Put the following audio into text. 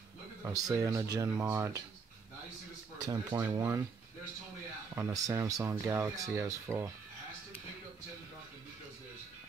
Of CyanogenMod 10.1 on the Samsung Galaxy S4.